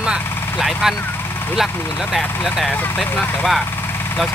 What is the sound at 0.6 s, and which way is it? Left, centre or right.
Speech, centre.